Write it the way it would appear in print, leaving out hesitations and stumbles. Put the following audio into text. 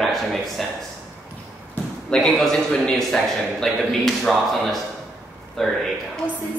Actually makes sense. Like it goes into a new section, like the beat drops on this third 8 count.